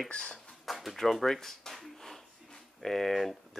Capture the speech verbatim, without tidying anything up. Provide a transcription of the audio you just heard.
The drum brakes, and